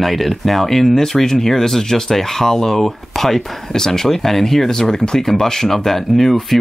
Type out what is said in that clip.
Now in this region here, this is just a hollow pipe essentially, and in here this is where the complete combustion of that new fuel